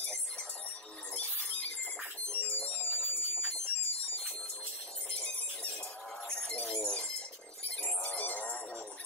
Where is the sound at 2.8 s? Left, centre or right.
Left.